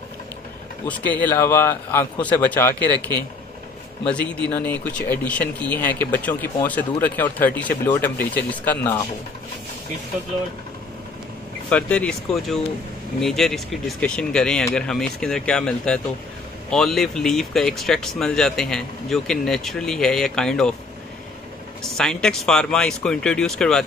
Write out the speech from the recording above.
उसके अलावा आंखों से बचा के रखें। मज़ीद इन्होंने कुछ एडिशन की हैं कि बच्चों की पहुंच से दूर रखें और 30 से बिलो टेम्परेचर इसका ना हो। फर्दर इसको जो मेजर इसकी डिस्कशन करें, अगर हमें इसके अंदर क्या मिलता है तो ऑलिव लीफ का एक्सट्रैक्ट्स मिल जाते हैं जो कि नेचुरली है या kind of. Scientex pharma इसको इंट्रोड्यूस करवाती।